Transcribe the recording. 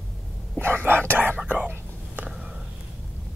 One long time ago.